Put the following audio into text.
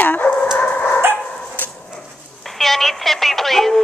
Yeah. I need Tippy, please.